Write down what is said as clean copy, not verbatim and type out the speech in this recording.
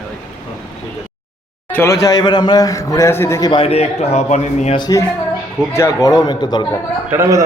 ঠিক আছে, চলো যাই, এবার আমরা ঘুরে আসি, দেখি বাইরে একটু হাওয়া পানি নিয়ে আসি। খুব যা গরম, একটু দরকার। টাটা।